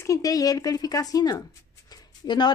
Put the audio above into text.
Esquentei ele pra ele ficar assim, não. Eu, na hora